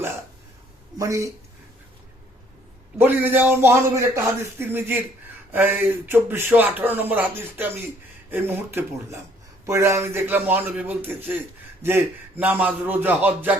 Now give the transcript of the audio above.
মানে বলি না যে আমার মহানবীর একটা হাদিস, তিরমিজির 2418 নম্বর হাদিসটা আমি এই মুহূর্তে পড়লাম, পড়ে আমি দেখলাম মহানবী বলতেছে যে নামাজ, রোজা, হজ, যাকাত।